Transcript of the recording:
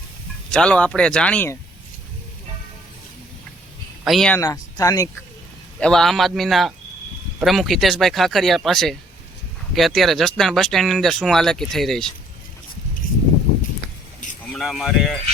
ચાલો આપણે જાણીએ અહીંયાના સ્થાનિક એવા આમ આદમીના પ્રમુખ હિતેશભાઈ ખાખરિયા પાસે કે અત્યારે જસદણ બસ સ્ટેન્ડની અંદર શું હાલાકી થઈ રહી છે. હમણાં મારે.